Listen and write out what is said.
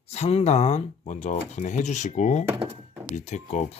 상단 먼저 분해해 주시고 밑에 거.